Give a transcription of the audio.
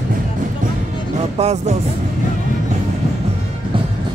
La Paz 2.